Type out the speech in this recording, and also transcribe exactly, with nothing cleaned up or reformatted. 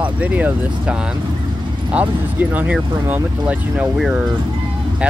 Video this time. I was just getting on here for a moment to let you know we're at